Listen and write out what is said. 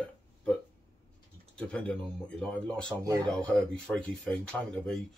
But depending on what you like, if you like some weird old herby freaky thing claiming to be